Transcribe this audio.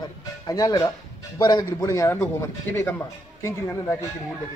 A ɲa lera, bara nga giri bole ɲa ando ho mani. Kebe kamma. Ken kini ngana da ken kini hulle ke.